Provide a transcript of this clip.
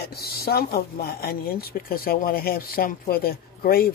Some of my onions because I want to have some for the gravy.